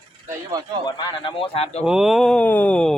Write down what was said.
ได้อยังบ่โจ้ บวชมานะนะโมสามจบ โอ้